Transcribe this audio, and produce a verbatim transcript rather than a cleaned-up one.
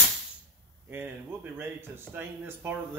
And we'll be ready to stain this part of the